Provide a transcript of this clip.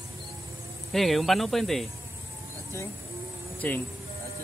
Umpan apa ente? Cacing. Cacing.